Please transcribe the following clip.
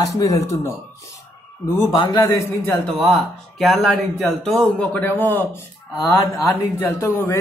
కాశ్మీర్ వెళ్తున్నావు. నువ్వు బంగ్లాదేశ్ నుంచి వెళ్తావా, కేరళ నుంచి వెళ్తావు, ఇంకొకటేమో ఆ నుంచి వెళ్తావు, ఇంకో.